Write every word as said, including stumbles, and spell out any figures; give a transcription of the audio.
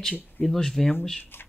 E nos vemos.